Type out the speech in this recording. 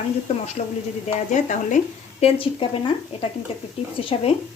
পানিযুক্ত মশলাগুলি যদি দেওয়া যায় তাহলে তেল ছিটকাবে না, এটা কিন্তু একটু টিপস হিসাবে।